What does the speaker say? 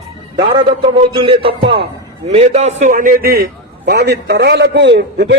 దారదత్తం అవుతుందే తప్ప మేధస్సు అనేది భావి తరాలకు.